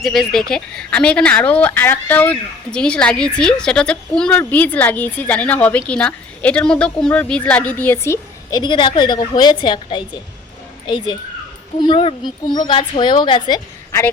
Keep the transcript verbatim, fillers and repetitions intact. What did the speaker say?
বেশ দেখে। আমি এখানে আরও আর একটাও জিনিস লাগিয়েছি, সেটা হচ্ছে কুমড়োর বীজ লাগিয়েছি, জানি না হবে কি না। এটার মধ্যেও কুমড়োর বীজ লাগিয়ে দিয়েছি। এদিকে দেখো, এই দেখো হয়েছে একটা, এই যে এই যে কুমড়োর কুমড়ো গাছ হয়েও গেছে। আর।